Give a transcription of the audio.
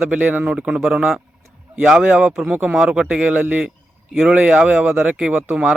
ಬೆಲೆಯನ್ನು ನೋಡಿಕೊಂಡು ಬರೋಣ. ಯಾವ ಯಾವ ಪ್ರಮುಖ ಮಾರುಕಟ್ಟೆಗಳಲ್ಲಿ ಈರುಳ್ಳಿ ಯಾವ ಯಾವ ದರಕ್ಕೆ ಇವತ್ತು ಮಾರಾಟ.